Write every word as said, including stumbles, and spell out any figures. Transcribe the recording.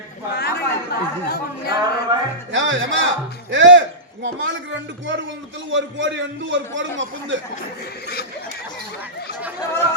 ஏ ஏமா, ஏ உங்க அம்மாளுக்கு ரெண்டு கோடு உங்கத்துல ஒரு கோடி ரெண்டு ஒரு கோடு உங்க அப்பந்து.